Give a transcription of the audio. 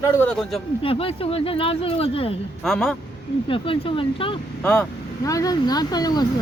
మాట్లాడు కదా కొంచెం. ఈ ప్రపంచం అంతా నాతోనే వస్తుంది. ఆమా. ఈ ప్రపంచం అంతా నాతోనే వస్తుంది.